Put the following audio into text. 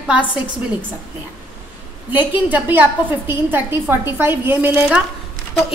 Past 6 भी लिख सकते हैं। लेकिन जब भी आपको 15, 30, 45 ये मिलेगा तो।